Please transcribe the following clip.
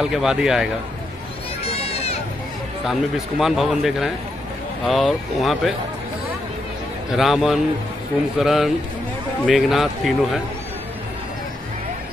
के बाद ही आएगा। सामने बिस्कोमान भवन देख रहे हैं और वहाँ पे रावण, कुंभकर्ण, मेघनाथ तीनों हैं।